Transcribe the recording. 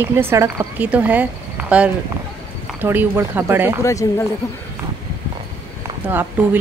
के लिए सड़क पक्की तो है पर थोड़ी उबड़ खाबड़ है। पूरा जंगल देखो। तो आप टू।